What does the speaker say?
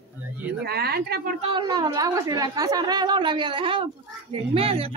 Ya entra por todos lados el agua, si la casa alrededor la había dejado, pues, en medio.